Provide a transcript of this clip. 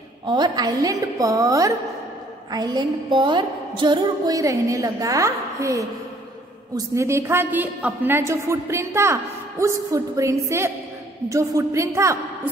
और आइलैंड पर जरूर कोई रहने लगा है। उसने देखा कि अपना जो फुटप्रिंट था, उस फुटप्रिंट से जो फुटप्रिंट था।